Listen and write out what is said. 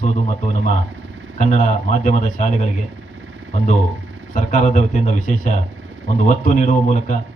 ಮತ್ತು ನಮ್ಮ ಕನ್ನಡ ಮಾಧ್ಯಮದ ಶಾಲೆಗಳಿಗೆ ಒಂದು ಸರ್ಕಾರದ ವತಿಯಿಂದ ವಿಶೇಷ ಒಂದು ಒತ್ತು ನೀಡುವ ಮೂಲಕ.